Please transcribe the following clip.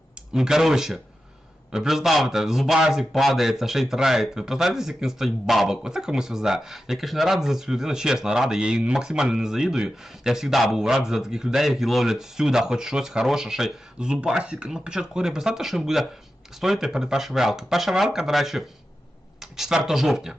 Ну, короче, ви представте, зубасик падає, це ще й трейд. Ви представте, як він стоїть бабок. Оце комусь везе. Я, конечно, радий за цю людину, чесно, радий, я їй максимально не завидую. Я завжди був радий за таких людей, які ловлять сюди хоч щось хороше, ще й зубасик на початку гри. Представте, що він буде стоїти перед першою ВЛ. Перша ВЛ, до речі, 4 жовтня.